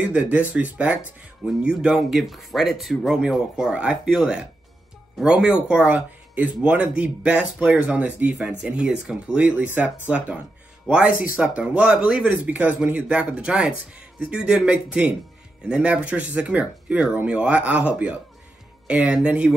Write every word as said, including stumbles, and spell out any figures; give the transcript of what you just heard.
The disrespect when you don't give credit to Romeo Okwara. I feel that. Romeo Okwara is one of the best players on this defense, and he is completely slept on. Why is he slept on? Well, I believe it is because when he was back with the Giants, this dude didn't make the team. And then Matt Patricia said, come here, come here, Romeo, I- I'll help you out. And then he went.